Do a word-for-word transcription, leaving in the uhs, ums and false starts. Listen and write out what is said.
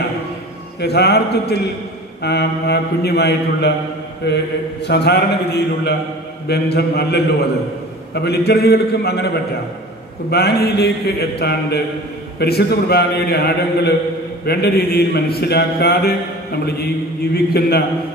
യഥാർത്ഥത്തിൽ ആ കുഞ്ഞുമായിട്ടുള്ള സാധാരണഗതിയിലുള്ള ബന്ധം അല്ലല്ലോ അത്. അപ്പോൾ ലിറ്റർജികൾക്കും അങ്ങനെ പറ്റാം. കുർബാനയിലേക്ക് എത്താണ്ട് പരിശുദ്ധ കുർബാനയുടെ ആഴങ്ങൾ വേണ്ട രീതിയിൽ മനസ്സിലാക്കാതെ നമ്മൾ ജീവിക്കുന്ന.